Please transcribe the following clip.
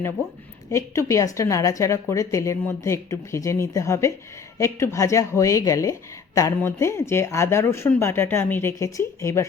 নেব। একটু পেঁয়াজটা নাড়াচাড়া করে তেলের মধ্যে একটু ভেজে নিতে হবে। একটু ভাজা হয়ে গেলে তার মধ্যে যে আদা রসুন বাটাটা আমি রেখেছি, এবার।